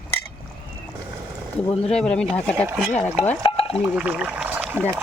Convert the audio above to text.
তো বন্ধুরা, এবার আমি ঢাকাটা খুলে আরেকবার নেড়ে দেবো। দেখো।